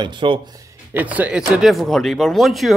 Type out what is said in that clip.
So it's a difficulty, but once you